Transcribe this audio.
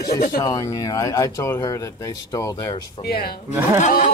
She's telling you, I told her that they stole theirs from me.